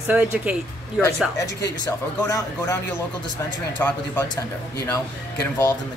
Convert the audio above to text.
So educate yourself. Educate yourself, or go down to your local dispensary and talk with your budtender. You know, get involved in the